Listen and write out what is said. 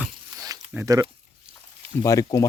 नाहीतर बारीक कोंब.